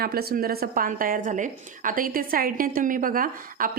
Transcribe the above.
आपलं सुंदर असं पान तयार झालंय. आता इथे साईडने तुम्ही बघा. आपल्या.